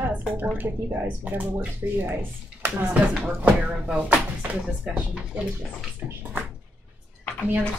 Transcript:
Us, we'll work with you guys, whatever works for you guys. So this doesn't require a vote, just a discussion. It is just a discussion. Any other